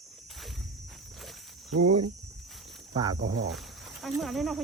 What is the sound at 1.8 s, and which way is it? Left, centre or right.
Speech, right.